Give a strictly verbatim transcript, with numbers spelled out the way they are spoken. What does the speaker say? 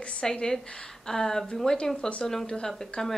Excited. Uh, I've been waiting for so long to have a camera.